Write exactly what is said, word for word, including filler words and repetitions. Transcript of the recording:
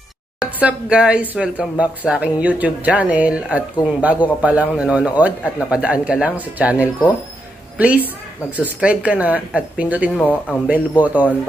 What's up guys? Welcome back sa aking YouTube channel. At kung bago ka pa lang nanonood at napadaan ka lang sa channel ko, please mag-subscribe ka na at pindutin mo ang bell button.